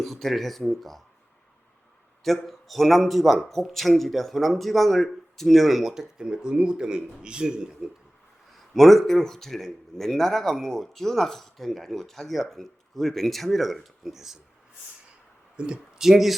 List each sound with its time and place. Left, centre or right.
0.0 s a man's voice: centre
2.2 s a man's voice: centre
6.1 s speech: centre
8.5 s a man's voice: centre
15.5 s speech: centre
16.0 s a man's voice: centre